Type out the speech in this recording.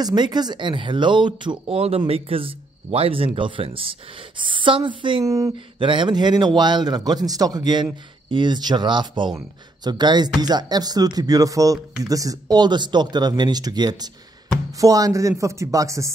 Makers, and hello to all the makers' wives and girlfriends. Something that I haven't had in a while that I've got in stock again is giraffe bone. So guys, these are absolutely beautiful. This is all the stock that I've managed to get. 450 bucks a